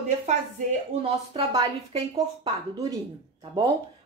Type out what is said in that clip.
Poder fazer o nosso trabalho e ficar encorpado, durinho, tá bom?